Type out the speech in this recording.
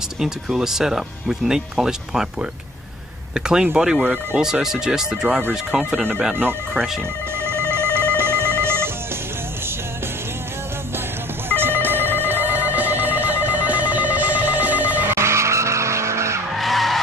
Intercooler setup with neat polished pipework. The clean bodywork also suggests the driver is confident about not crashing.